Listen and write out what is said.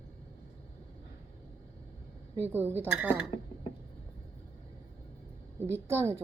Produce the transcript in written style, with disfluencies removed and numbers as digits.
그리고 여기다가 밑간을.